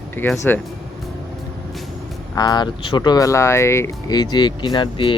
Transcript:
ঠিক আছে। আর ছোটবেলায় এই যে কিনার দিয়ে।